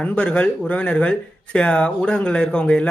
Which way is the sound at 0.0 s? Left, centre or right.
Left.